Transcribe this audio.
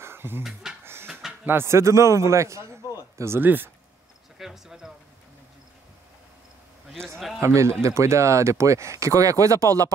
Nasceu de novo, moleque. Deus o livre. Só quero ver se vai dar uma medida. Imagina se tá Família, depois. Que qualquer coisa, Paulo, dá pra